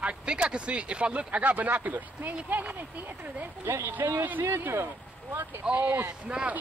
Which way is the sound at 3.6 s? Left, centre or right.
Right.